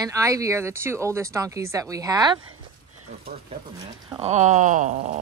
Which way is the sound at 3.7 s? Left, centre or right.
Centre.